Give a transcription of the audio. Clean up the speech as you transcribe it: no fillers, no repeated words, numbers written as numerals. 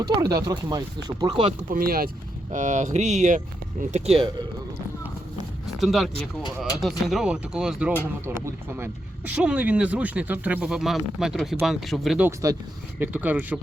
Мотори, да, трохи мають, що прокладку поміняти, гріє, таке стандартні, як у одноциліндрового такого здорового мотора будуть моменти. Шумний він, незручний, то треба мати трохи банки, щоб в рядок стати, як то кажуть, щоб.